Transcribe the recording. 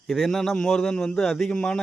இது என்னென்னா மோர் தென் வந்து அதிகமான.